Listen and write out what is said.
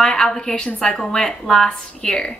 My application cycle went last year.